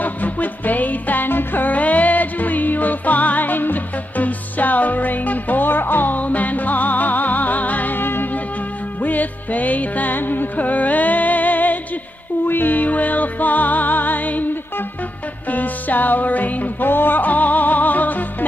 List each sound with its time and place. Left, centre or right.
0.0 s music: left